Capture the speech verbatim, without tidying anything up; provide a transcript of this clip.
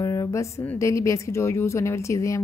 बस daily base की जो यूज़ होने वाली चीज़ें हैं।